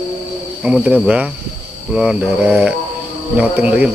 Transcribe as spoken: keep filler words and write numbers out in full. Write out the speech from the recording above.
Ngapunten, Mbah, kula nderek nyoting mriki.